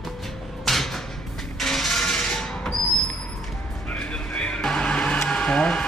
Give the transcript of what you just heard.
Tak.